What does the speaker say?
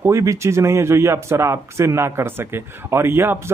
कोई भी चीज़ नहीं है जो ये अप्सरा आपसे ना कर सके। और यह अप्सरा।